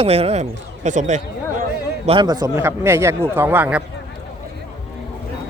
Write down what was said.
ไม่ครับผสมไป บ่ท่านผสมนะครับ แม่แยกลูกท้องว่างครับ